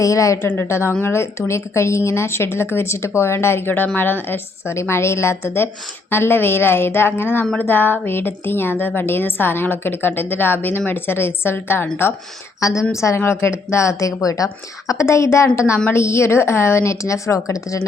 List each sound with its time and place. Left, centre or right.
0.0 s speech: left
0.4 s a woman's voice: left
12.5 s a woman's voice: left